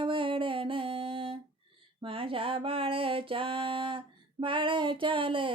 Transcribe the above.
वडन. माझ्या बाळच्या बाळच्या.